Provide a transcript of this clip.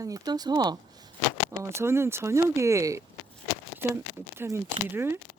떠서 저는 저녁에 비타민 D를